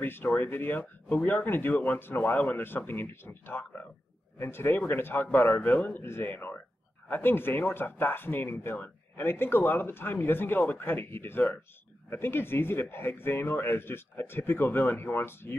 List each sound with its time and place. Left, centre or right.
0.0 s speech: left